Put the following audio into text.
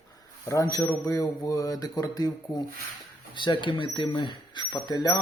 Раніше робив декоративку всякими тими шпателями.